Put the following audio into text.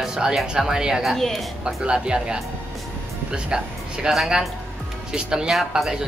Soal yang sama nih ya Kak, waktu latihan Kak. Terus Kak, sekarang kan sistemnya pakai.